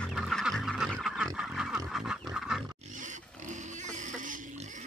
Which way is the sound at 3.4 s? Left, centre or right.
Right.